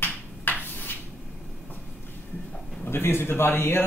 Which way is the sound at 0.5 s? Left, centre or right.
Left.